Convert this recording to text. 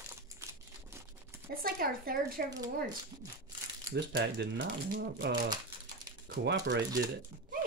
That's like our third Trevor Lawrence. This pack did not want to cooperate, did it? Hey,